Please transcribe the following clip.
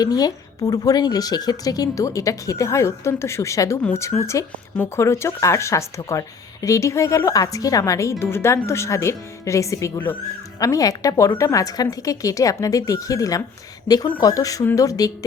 নিয়ে পুর ভরে নিলে সেক্ষেত্রে কিন্তু এটা খেতে হয় অত্যন্ত সুস্বাদু, মুচমুচে, মুখরোচক আর স্বাস্থ্যকর। রেডি হয়ে গেল আজকের আমার এই দুর্দান্ত স্বাদের রেসিপিগুলো। আমি একটা পরোটা মাঝখান থেকে কেটে আপনাদের দেখিয়ে দিলাম। দেখুন কত সুন্দর দেখতে।